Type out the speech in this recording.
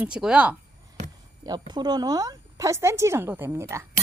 cm고요. 옆으로는 8cm 정도 됩니다.